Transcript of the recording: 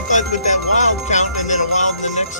I thought with that wild count and then a wild in the next.